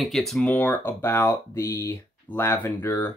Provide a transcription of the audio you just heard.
I think it's more about the lavender.